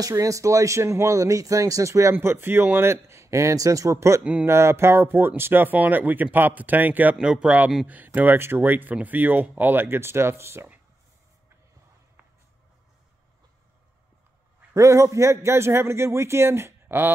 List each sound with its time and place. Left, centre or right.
0.2 s speech: right
2.1 s a man's voice: right
7.2 s a man's voice: centre; by 10.7 s right
14.7 s a man's voice: right